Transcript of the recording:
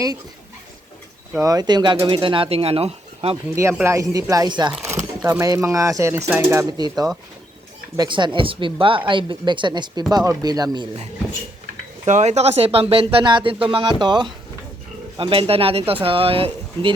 So ito yung gagamitin nating ano, hindi ang plais, hindi plais ah. So may mga settings tayong gamit dito. Bexan SP ba? Ay, Bexan SP ba or Belamyl? So ito kasi pambenta natin to mga to. Pambenta natin to. So hindi